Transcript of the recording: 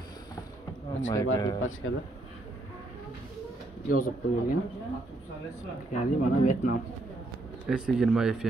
Pachka, Oh my God. Pachkada yozib qo'yilgan. Ya'ni mana Vyetnam. S20 FE.